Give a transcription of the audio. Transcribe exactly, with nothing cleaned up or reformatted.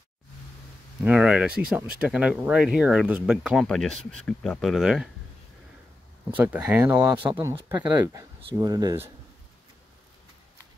All right, I see something sticking out right here out of this big clump I just scooped up out of there. Looks like the handle off something. Let's pick it out, see what it is.